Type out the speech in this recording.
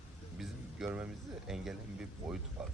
Bizim görmemizi engelleyen bir boyut var.